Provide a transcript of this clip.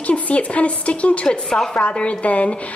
You can see it's kind of sticking to itself rather than